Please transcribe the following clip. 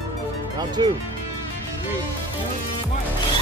Round two. 3, 2, 1.